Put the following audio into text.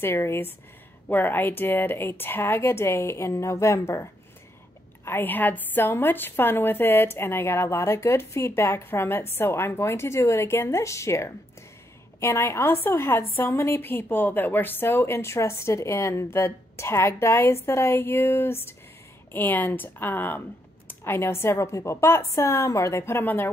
Series where I did a tag a day in November. I had so much fun with it and I got a lot of good feedback from it, so I'm going to do it again this year. And I also had so many people that were so interested in the tag dies that I used, and I know several people bought some or they put them on their